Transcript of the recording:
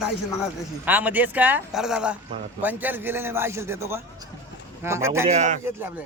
ऐंशी मागा तशी. हा, मग देस का? अरे दादा, 45 दिले नाही, 80 देतो का? फक्त त्यांनी मागू द्या. घेतले आपले.